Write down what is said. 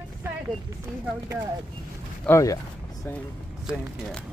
Excited to see how he does. Oh yeah, same here.